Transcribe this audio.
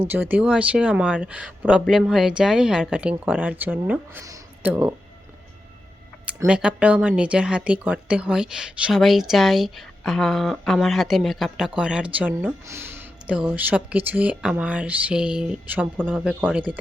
যদিও আসে, আমার প্রবলেম হয়ে যায় হেয়ার কাটিং করার জন্য। তো মেকআপটাও আমার নিজের হাতেই করতে হয়। সবাই চায় আমার হাতে মেকআপটা করার জন্য। তো সব কিছুই আমার সেই সম্পূর্ণভাবে করে দিতে।